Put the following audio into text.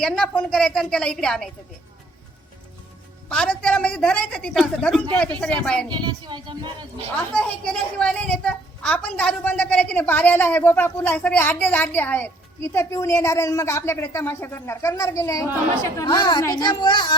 यांना फोन करायचा आणि त्याला इकडे आणायचं. ते पारच त्याला म्हणजे धरायचं तिथं, असं धरून ठेवायचं सगळ्या बायांनी. असं हे केल्याशिवाय नाही, नाही तर आपण दारू बंद करायची नाही. बाऱ्याला आहे, गोपाळपूरला आहे, सगळे अड्डेच अड्डे आहेत. इथं पिऊन येणार आणि मग आपल्याकडे तमाशा करणार, करणार की नाही? हा, त्याच्यामुळं.